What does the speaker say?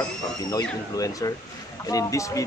From Pinoy Influencer. And in this video,